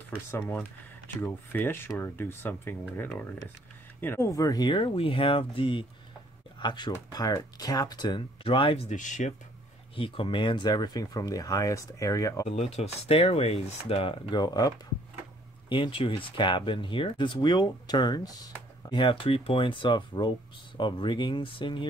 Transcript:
For someone to go fish or do something with it, or you know. Over here we have the actual pirate captain, drives the ship. He commands everything from the highest area of the little stairways that go up into his cabin here. This wheel turns. We have 3 points of ropes, of riggings in here.